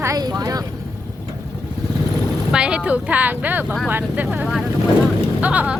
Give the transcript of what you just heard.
ทยพี่น้อง ไปให้ถูกทางเด้อบ่าวขวัญเด้อ โอ้